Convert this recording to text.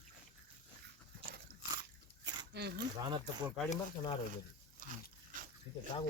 रानात तर कोण काढी मार का नारळ मध्ये तिथे टाकू.